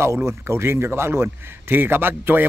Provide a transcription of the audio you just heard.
Cầu luôn, cầu riêng cho các bác luôn. Thì các bác cho em.